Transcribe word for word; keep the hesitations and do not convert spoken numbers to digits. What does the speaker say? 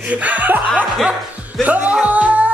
I, this video.